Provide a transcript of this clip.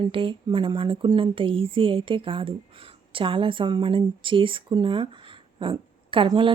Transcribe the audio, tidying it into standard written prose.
అంటే మనం అనుకున్నంత ఈజీ అయితే కాదు. చాలా మనం చేసుకున్న కర్మల.